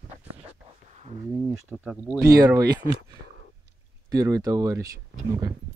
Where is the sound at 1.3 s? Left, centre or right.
Centre.